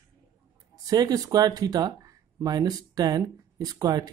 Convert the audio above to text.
Sec square theta minus tan square.